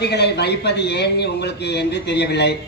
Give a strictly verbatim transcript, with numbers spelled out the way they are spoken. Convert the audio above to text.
வைப்பது ஏன் உங்களுக்கு என்று தெரியவில்லை.